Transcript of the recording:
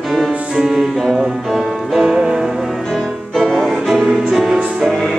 Mercy on the Lamb, for you to stand.